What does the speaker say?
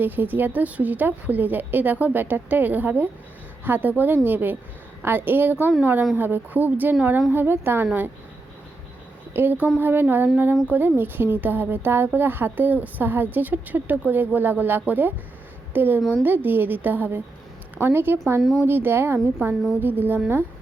রেখেছি যাতে সুজিটা ফুলে যায়। এই দেখো ব্যাটারটা এভাবে হাতে করে নেবে, আর এরকম নরম হবে, খুব যে নরম হবে তা নয়, এরকমভাবে নরম নরম করে মেখে নিতে হবে। তারপরে হাতের সাহায্যে ছোট্ট ছোট্ট করে গোলা গোলা করে তেলের মধ্যে দিয়ে দিতে হবে। অনেকে পানমৌরি দেয়, আমি পানমৌরি দিলাম না।